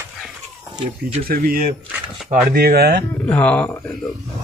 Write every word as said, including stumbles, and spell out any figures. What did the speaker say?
ये पीछे से भी ये काट दिए गए हैं। हाँ।